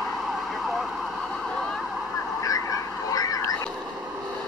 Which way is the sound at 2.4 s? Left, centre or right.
Left.